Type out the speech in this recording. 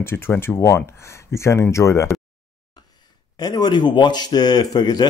2021. You can enjoy that. Anybody who watched the Ferghane